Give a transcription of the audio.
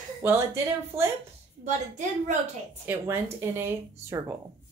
Well, it didn't flip, but it did rotate. It went in a circle.